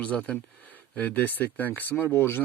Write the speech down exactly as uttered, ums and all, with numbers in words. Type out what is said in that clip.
Zaten e, destekleyen kısım var. Bu orijinal.